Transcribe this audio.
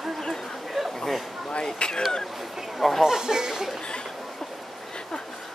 Mike. Oh.